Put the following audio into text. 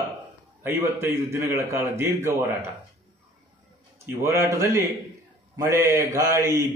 55 ದಿನಗಳ ಕಾಲ ದೀರ್ಘ ಹೋರಾಟ. ಈ ಹೋರಾಟದಲ್ಲಿ ಮಳೆ, ಗಾಳಿ.